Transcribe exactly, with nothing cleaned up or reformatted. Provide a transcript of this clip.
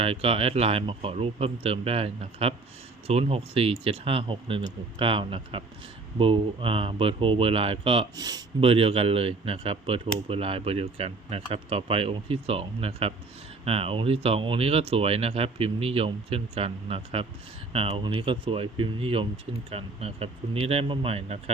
ก็ add ไลน์มาขอรูปเพิ่มเติมได้นะครับ ศูนย์ หก สี่ เจ็ด ห้า หก หนึ่ง หนึ่ง หก เก้า นะครับเบอร์อ่าเบอร์โทรเบอร์ไลน์ก็เบอร์เดียวกันเลยนะครับ เบอร์โทรเบอร์ไลน์เบอร์เดียวกันนะครับ ต่อไปองค์ที่สองนะครับอ่าองค์ที่สององค์นี้ก็สวยนะครับ พิมพ์นิยมเช่นกันนะครับอ่าองค์นี้ก็สวยพิมพ์นิยมเช่นกันนะครับชุดนี้ได้มาใหม่นะครับ